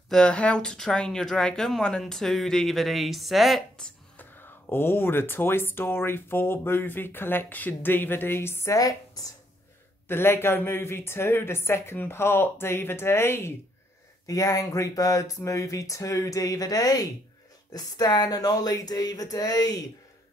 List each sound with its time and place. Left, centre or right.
0.1 s speech: centre
4.2 s speech: left
8.7 s a woman's voice: left
10.0 s speech: left
14.2 s speech: left